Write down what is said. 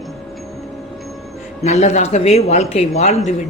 நல்லதாகவே வாழ்க்கை வாழ்ந்துவிடு.